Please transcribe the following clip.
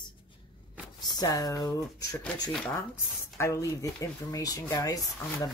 So, Trick or Treat box. I will leave the information, guys, on the